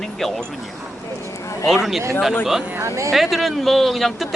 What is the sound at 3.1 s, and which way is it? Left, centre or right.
Speech, centre.